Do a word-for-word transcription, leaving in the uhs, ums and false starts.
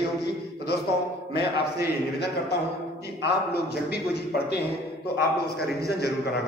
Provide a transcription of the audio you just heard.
होगी। तो दोस्तों मैं आपसे निवेदन करता हूं कि आप लोग जब भी कोई चीज़ पढ़ते हैं तो आप लोग उसका रिवीजन जरूर करा।